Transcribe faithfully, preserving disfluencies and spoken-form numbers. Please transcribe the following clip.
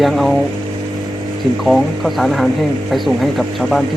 ยงเอา สิ่งของข้าวสารอาหารแห้งไปส่งให้กับชาวบ้านที่